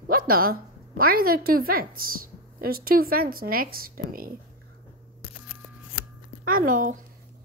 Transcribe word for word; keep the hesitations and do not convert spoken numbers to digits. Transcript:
What the? Why are there two vents? There's two vents next to me. Hello.